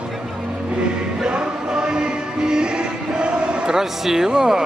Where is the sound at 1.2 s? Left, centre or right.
Right.